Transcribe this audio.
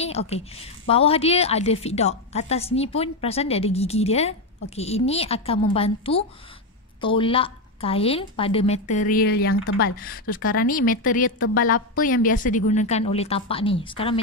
Okey, bawah dia ada feed dog. Atas ni pun perasan dia ada gigi dia. Okey, ini akan membantu tolak kain pada material yang tebal. So sekarang ni material tebal apa yang biasa digunakan oleh tapak ni? Sekarang.